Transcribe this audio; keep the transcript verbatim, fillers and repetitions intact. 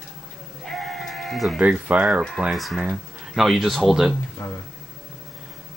That's a big fireplace, man. No, you just hold it. Okay.